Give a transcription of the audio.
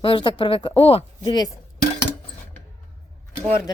Ми вже так привикли. О, дивись. Бордер.